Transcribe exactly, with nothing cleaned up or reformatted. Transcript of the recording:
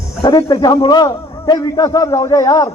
अरे त्याच्यामुळं हे विकासावर जाऊ द्या यार.